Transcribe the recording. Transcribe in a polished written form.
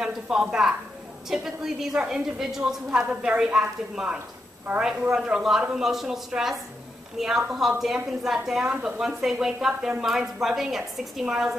Them to fall back. Typically, these are individuals who have a very active mind, all right? We're under a lot of emotional stress, and the alcohol dampens that down, but once they wake up, their mind's rubbing at 60 miles